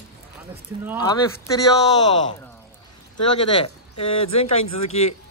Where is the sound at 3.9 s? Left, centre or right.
Centre.